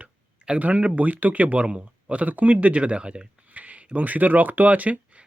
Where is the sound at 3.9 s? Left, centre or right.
Right.